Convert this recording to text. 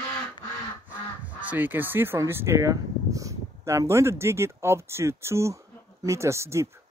So you can see from this area that I'm going to dig it up to 2 meters deep.